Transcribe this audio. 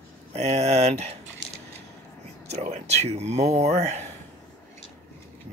And throw in two more.